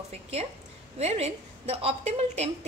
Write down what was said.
Of a curve, wherein the optimal